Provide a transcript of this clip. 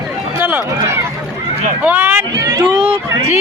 চলো, 1 2 3।